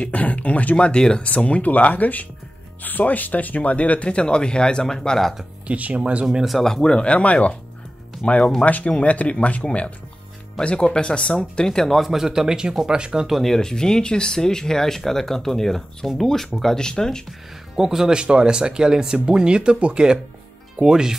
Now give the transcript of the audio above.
Umas de madeira, são muito largas. Só a estante de madeira, R$ 39 a mais barata, que tinha mais ou menos essa largura, não, era maior, mais que um metro, mais que um metro. Mas em compensação, 39, mas eu também tinha que comprar as cantoneiras, R$ 26 cada cantoneira. São duas por cada estante. Conclusão da história, essa aqui além de ser bonita, porque é cores.